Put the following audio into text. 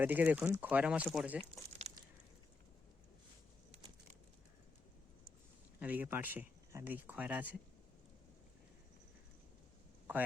এদিকে দেখুন খয়রা মাছও পড়েছে, এদিকে পার্শে, আর এদিকে খয়রা আছে।